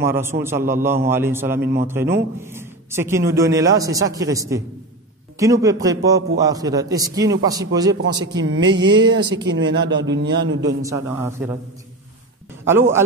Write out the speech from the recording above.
Rasoul sallallahu alayhi wa sallam inn montre nou, seki nou done la, se sa ki reste. Ki nou pe prepar pou axirat? Eski nou pa sipoze pran seki meyer, seki nou ena dan dunya, nou donn sa dan axirat? Alor,